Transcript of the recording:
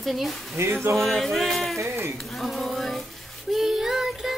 Continue. He's the one that put it in the cake. Ahoy. We are.